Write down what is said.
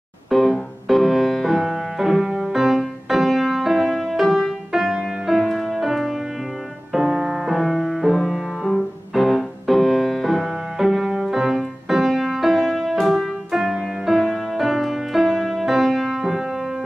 (no speech)